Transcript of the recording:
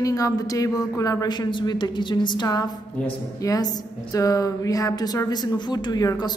Cleaning up the table, collaborations with the kitchen staff. Yes, ma'am. Yes. Yes. So we have to servicing food to your customers.